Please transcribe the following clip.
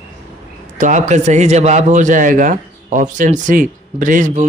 तो आपका सही जवाब हो जाएगा ऑप्शन सी, ब्रिजभूमि।